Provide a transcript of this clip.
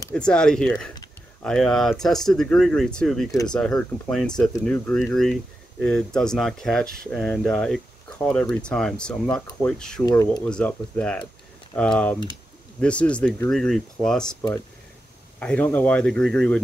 It's out of here. I tested the GriGri too because I heard complaints that the new GriGri, it does not catch, and it caught every time, so I'm not quite sure what was up with that. This is the GriGri Plus, but I don't know why the GriGri would